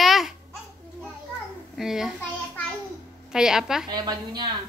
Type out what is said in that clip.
Ya. Iya. Kayak tai. Kayak apa? Kayak bajunya.